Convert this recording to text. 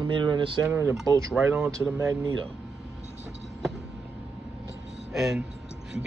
In the center, and it bolts right onto the magneto. And if you